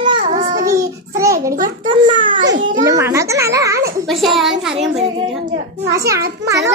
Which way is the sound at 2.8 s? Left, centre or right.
Centre.